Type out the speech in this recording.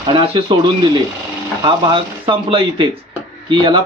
आणि असे सोडून दिले. हा भाग संपला इथेच की याला.